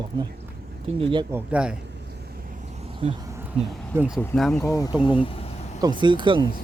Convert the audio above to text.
อกนะ ถึงจะแยกออกได้ นะเนี่ยเครื่องสูบน้ำเขาต้องลง ต้องซื้อเครื่อง